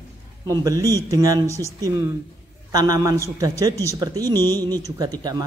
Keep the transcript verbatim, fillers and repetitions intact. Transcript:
Membeli dengan sistem tanaman sudah jadi seperti ini, ini juga tidak